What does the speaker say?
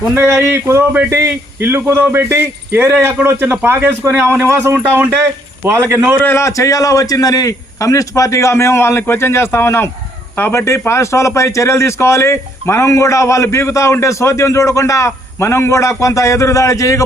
ఉన్నాయి కుదవబెట్టి, ఇల్లు కుదవబెట్టి ఏరే ఎక్కడో చిన్న పాకేసుకొని ఆమె నివాసం ఉంటా ఉంటే వాళ్ళకి నోరు ఎలా చేయాలా వచ్చిందని కమ్యూనిస్ట్ పార్టీగా మేము వాళ్ళని క్వశ్చన్ చేస్తా ఉన్నాం. కాబట్టి ఫారెస్ట్ వాళ్ళపై చర్యలు తీసుకోవాలి. మనం కూడా వాళ్ళు బీగుతా ఉంటే సోద్యం చూడకుండా మనం కూడా కొంత ఎదురుదాడి చేయక.